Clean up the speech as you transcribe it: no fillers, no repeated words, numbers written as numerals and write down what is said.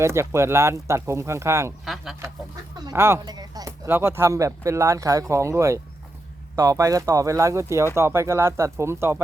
อยากเปิดร้านตัดผมข้าง ฮะร้านตัดผม ๆ อ้าว เราก็ทำแบบเป็นร้านขายของด้วย ต่อไปก็ต่อเป็นร้านก๋วยเตี๋ยว ต่อไปก็ร้านตัดผมต่อไป